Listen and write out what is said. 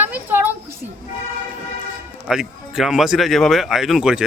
আমি চরম খুশি। আজ গ্রামবাসীরা যেভাবে আয়োজন করেছে।